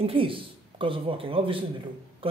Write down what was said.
Increase because of walking. Obviously they do.